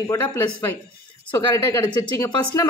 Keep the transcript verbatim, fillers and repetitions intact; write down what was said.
போட்டால் plus five. So கரெக்டாக கிடச்சிருச்சு. இங்கே ஃபஸ்ட் நம்பர்.